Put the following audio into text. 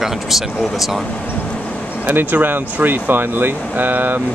100% all the time. And into round three finally.